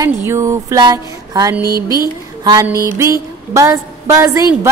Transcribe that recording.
And you fly. Honey bee, honey bee, buzz, buzzing.